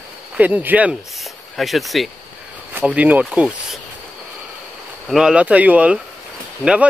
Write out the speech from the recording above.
Hidden gems, I should say, of the North Coast. I know a lot of you all never